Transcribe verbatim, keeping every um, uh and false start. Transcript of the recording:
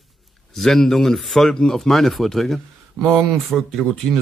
Sendungen folgen auf meine Vorträge? Morgen folgt die Routine.